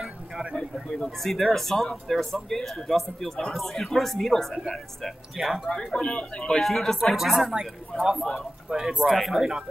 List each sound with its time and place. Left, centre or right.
1.2 s speech: centre
5.7 s speech: centre
6.6 s speech: centre
7.3 s speech: centre
7.9 s speech: centre